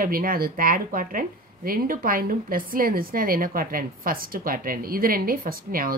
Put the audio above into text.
அப்படின்னா அது third quadrant. ரெண்டு பாயிண்ட்டும் ப்ளஸில் இருந்துச்சுன்னா அது என்ன quadrant? First quadrant. இது ரெண்டையும் ஃபர்ஸ்ட் ஞாபகம்.